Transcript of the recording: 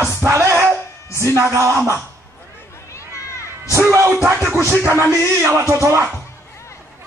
Starehe zina gharama. Siwe utaki kushika nani hii ya watoto wako.